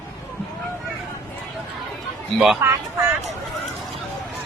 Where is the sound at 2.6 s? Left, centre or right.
Right.